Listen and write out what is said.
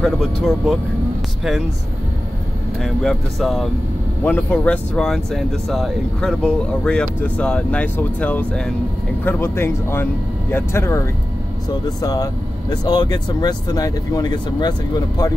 Incredible tour book, pens, and we have this wonderful restaurants and this incredible array of this nice hotels and incredible things on the itinerary. So this let's all get some rest tonight. If you want to get some rest, if you want to party.